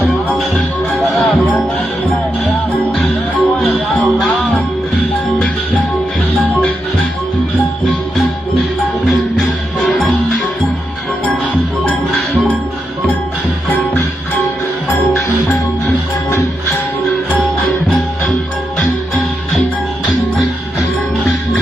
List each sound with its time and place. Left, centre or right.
0.3 s music: centre
3.6 s music: centre
18.8 s music: centre